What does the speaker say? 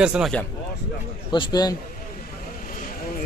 Bersin akam. Qo'shib.